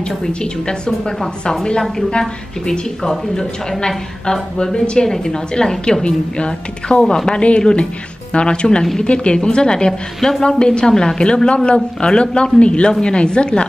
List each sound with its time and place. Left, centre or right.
0.3 s a woman's voice: left
2.1 s a woman's voice: left
3.0 s a woman's voice: centre
6.0 s a woman's voice: left